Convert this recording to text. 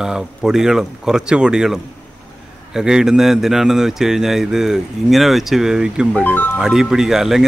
പൊടികളും കുറച്ച് പൊടികളും ഒക്കെ ഇടുന്നത് എന്തിനാണെന്ന് വെച്ച് കഴിഞ്ഞാൽ ഇത് ഇങ്ങനെ വെച്ച് വേവിക്കുമ്പോൾ അടി പിടിക്കുക, അല്ലെങ്കിൽ.